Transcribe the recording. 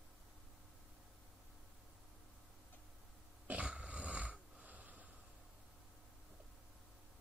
(no speech)